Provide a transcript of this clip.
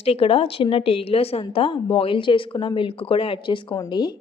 ఇక్కడ చిన్న tea glass అంతా బాయిల్ చేసుకున్న మిల్క్ కూడా యాడ్ చేసుకోండి.